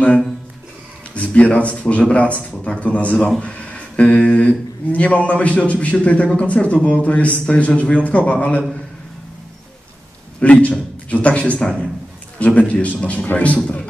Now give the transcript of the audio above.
Zbieractwo, żebractwo, tak to nazywam. Nie mam na myśli oczywiście tutaj tego koncertu, bo to jest rzecz wyjątkowa, ale liczę, że tak się stanie, że będzie jeszcze w naszym kraju super.